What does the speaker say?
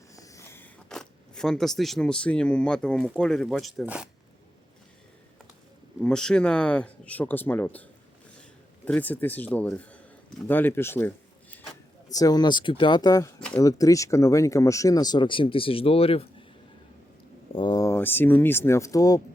В фантастичному синьому матовому кольорі, бачите. Машина, що космольот. 30 тисяч доларів. Далі пішли. Це у нас Q5, електричка, новенька машина, 47 тисяч доларів. Сімимісне авто.